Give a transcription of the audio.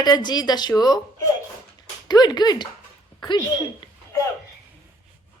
Letter G ད་ཞུ། Good, good, good, good.